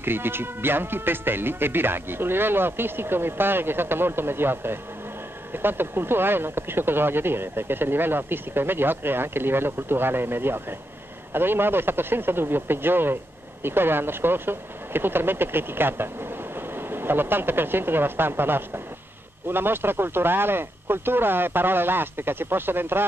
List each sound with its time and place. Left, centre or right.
0.0 s speech: right